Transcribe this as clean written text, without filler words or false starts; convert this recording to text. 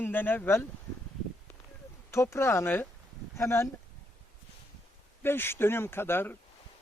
Evvel toprağını hemen 5 dönüm kadar.